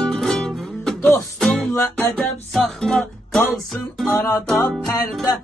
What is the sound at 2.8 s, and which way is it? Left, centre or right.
Music, centre.